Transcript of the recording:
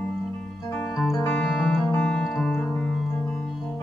(no speech)